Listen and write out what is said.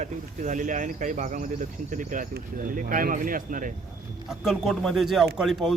अतिवृष्टी झालेली आहे आणि काही भागामध्ये दक्षिणच्या देखील अतिवृष्टी झालेली आहे. काय मागणी असणार आहे? अक्कलकोटमध्ये जे अवकाळी पाऊस.